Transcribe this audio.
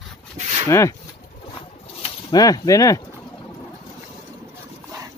มา มา เบนมา